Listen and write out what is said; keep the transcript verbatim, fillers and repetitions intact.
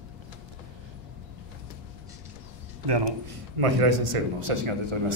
であの、まあ、平井先生の写真が出ております。